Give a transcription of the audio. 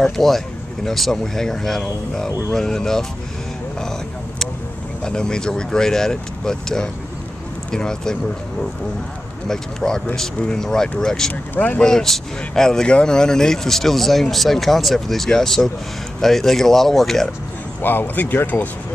Our play, you know, something we hang our hat on. We run it enough. By no means are we great at it, but you know, I think we're making progress, moving in the right direction. Whether it's out of the gun or underneath, it's still the same concept for these guys. So they get a lot of work at it. Wow, I think Garrett told us.